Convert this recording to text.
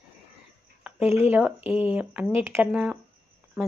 పెళ్ళిలో ఈ అన్నిటికన్నా.